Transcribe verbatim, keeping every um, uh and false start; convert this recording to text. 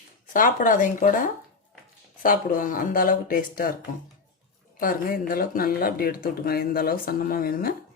சாப்பிடாதவங்க கூட சாப்பிடுவாங்க, அந்த அளவுக்கு டேஸ்ட்டாக இருக்கும். பாருங்கள், இந்த அளவுக்கு நல்லா அப்படி எடுத்து விட்டுக்கணும். எந்த அளவுக்கு சன்னமாக வேணுமோ.